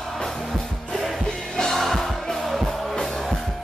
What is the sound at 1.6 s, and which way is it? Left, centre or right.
Music, centre.